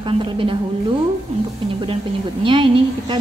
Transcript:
Terlebih dahulu untuk penyebut dan penyebutnya ini kita.